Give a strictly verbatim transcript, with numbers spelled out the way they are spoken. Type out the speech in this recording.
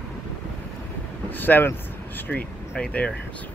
seventh Street right there.